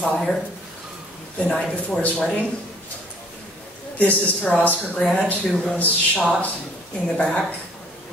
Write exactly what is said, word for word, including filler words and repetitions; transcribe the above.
Fire the night before his wedding. This is for Oscar Grant, who was shot in the back.